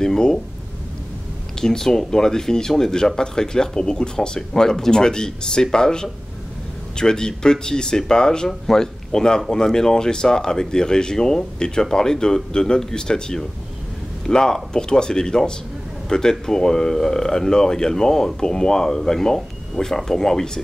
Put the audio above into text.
Des mots qui ne sont, dont la définition n'est déjà pas très claire pour beaucoup de Français. Ouais, tu as dit cépage, tu as dit petit cépage, ouais. On a mélangé ça avec des régions et tu as parlé de notes gustatives. Là, pour toi, c'est l'évidence. Peut-être pour Anne-Laure également, pour moi, vaguement. Oui, enfin, pour moi, oui,